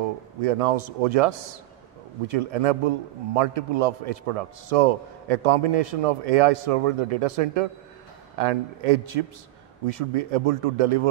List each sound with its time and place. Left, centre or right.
0.4 s a man's voice: right